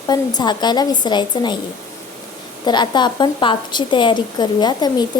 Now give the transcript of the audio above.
पण झाकायला विसरायचं नाही आहे. तर आता आपण पाकची तयारी करूया. तर मी इथे